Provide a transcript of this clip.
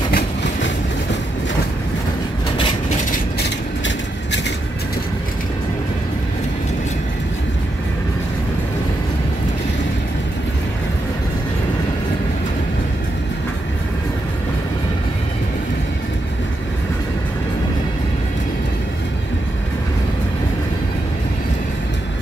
(no speech)